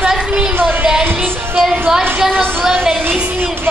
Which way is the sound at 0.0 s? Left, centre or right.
Centre.